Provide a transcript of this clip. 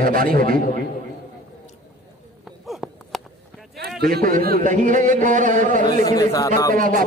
मेहरबानी होगी। बिल्कुल सही है, एक और अवसर, लेकिन इस मर्तबा।